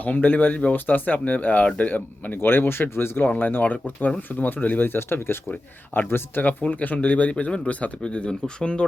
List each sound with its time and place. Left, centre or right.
0.0 s speech: left
2.4 s speech: left
4.9 s speech: left
6.4 s speech: left; by 8.8 s centre